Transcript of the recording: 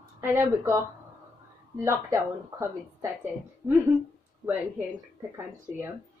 And then we got lockdown, COVID started. Well, here in the country, yeah.